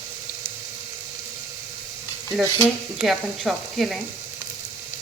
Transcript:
लसूण जे आपण चॉप केलं आहे.